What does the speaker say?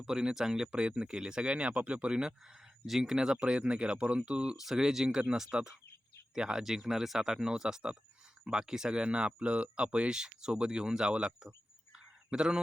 परीने चांगले प्रयत्न केले. सगळ्यांनी आपापल्या परीनं जिंकण्याचा प्रयत्न केला, परंतु सगळे जिंकत नसतात. ते हा जिंकणारे 7, 8, 9च असतात. बाकी सगळ्यांना आपलं अपयश सोबत घेऊन जावं लागतं. मित्रांनो.